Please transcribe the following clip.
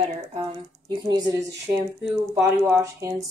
Better. You can use it as a shampoo, body wash, hand